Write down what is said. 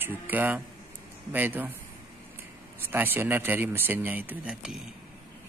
Juga apa itu stasioner dari mesinnya itu tadi.